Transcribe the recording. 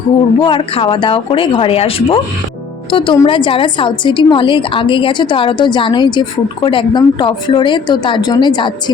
ঘুরবো আর খাওয়া দাওয়া করে ঘরে আসবো। তো তোমরা যারা সাউথ সিটি মলে আগে গেছো তারা তো জানোই যে ফুড কোর্ট একদম টপ ফ্লোরে, তো তার জন্য যাচ্ছি।